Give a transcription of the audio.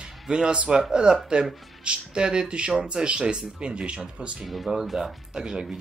Wyniosła raptem 4650 polskiego golda. Także jak widzicie,